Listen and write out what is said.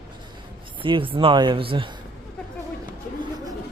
Всіх знає вже. Так це водитель, не водитель.